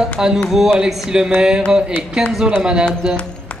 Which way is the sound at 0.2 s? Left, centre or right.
Centre.